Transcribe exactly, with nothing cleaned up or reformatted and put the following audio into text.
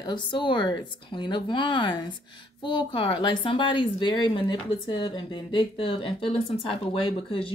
Of Swords, Queen of Wands, Fool card. Like somebody's very manipulative and vindictive and feeling some type of way because you.